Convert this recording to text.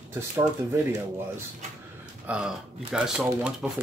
To start the video was, you guys saw once before.